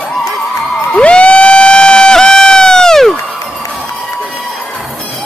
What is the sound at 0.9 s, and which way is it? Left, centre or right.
Crowd, left.